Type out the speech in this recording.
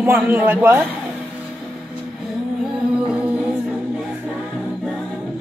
One like what?